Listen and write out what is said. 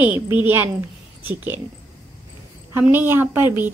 Biryani chicken. हमने यहाँ पर।